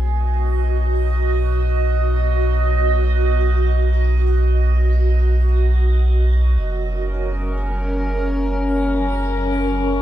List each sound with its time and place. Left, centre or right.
1.2 s music: right
7.9 s music: centre